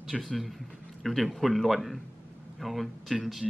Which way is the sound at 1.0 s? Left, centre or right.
Centre.